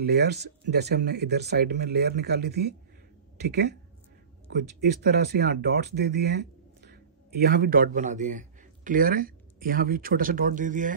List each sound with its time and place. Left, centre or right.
0.0 s speech: right